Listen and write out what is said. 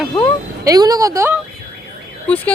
এইগুলো কত? ফুচকা।